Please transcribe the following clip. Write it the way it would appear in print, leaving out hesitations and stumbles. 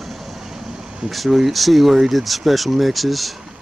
You can see where he did the special mixes.